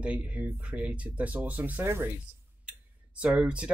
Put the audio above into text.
who created this awesome series. So today